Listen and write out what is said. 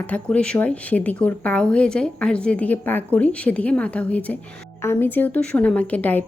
মাথা করে শোয়াই সেদিকে ওর পাও হয়ে যায়, আর যেদিকে পা করি সেদিকে মাথা হয়ে যায়। আমি যেহেতু সোনামাকে।